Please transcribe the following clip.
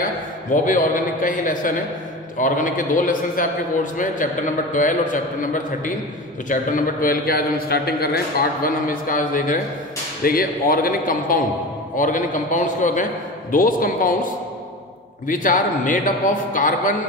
वो भी ऑर्गेनिक का ही लेसन है। ऑर्गेनिक के दो लेसन है आपके कोर्स में, चैप्टर नंबर 12 और चैप्टर नंबर 13। तो चैप्टर नंबर 12 के आज हम स्टार्टिंग कर रहे हैं, पार्ट 1 हम इसका आज देख रहे हैं। देखिए organic compound, organic compounds क्या होते हैं? Those compounds which are made up of carbon,